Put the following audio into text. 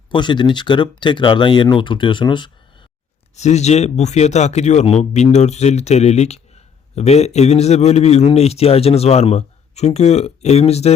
Poşetini çıkarıp tekrardan yerine oturtuyorsunuz. Sizce bu fiyatı hak ediyor mu? 1450 TL'lik ve evinizde böyle bir ürüne ihtiyacınız var mı? Çünkü evimizde